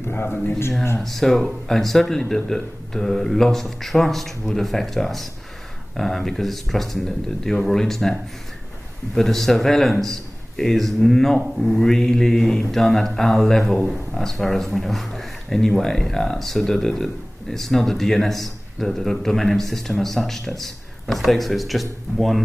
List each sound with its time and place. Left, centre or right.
0.1 s speech: left
1.0 s a man's voice: centre